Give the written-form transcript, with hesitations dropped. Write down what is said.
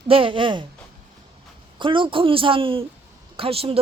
네, 예. 글루콘산 칼슘도.